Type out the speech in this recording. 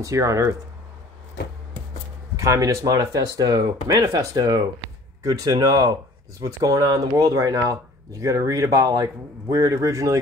Here on Earth. Communist Manifesto. Manifesto. Good to know. This is what's going on in the world right now. You got to read about like where it originally